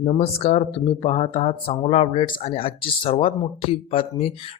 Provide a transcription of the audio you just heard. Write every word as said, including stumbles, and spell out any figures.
नमस्कार, तुम्ही पाहत आहात सांगोला अपडेट्स आणि आजची सर्वात मोठी बातमी.